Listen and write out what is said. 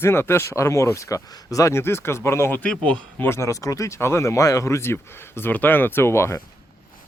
Резина теж арморовська. Задні диска зборного типу можна розкрутити, але немає грузів. Звертаю на це уваги.